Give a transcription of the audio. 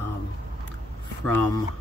from